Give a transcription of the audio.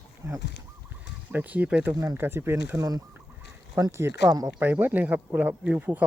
นะครับ แล้วขี่ไปตรงนั้นก็สิเป็นถนน คอนกรีตอ้อมออกไปเบิดเลยครับครับวิวภูเขา